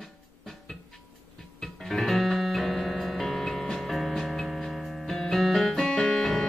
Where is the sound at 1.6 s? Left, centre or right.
Centre.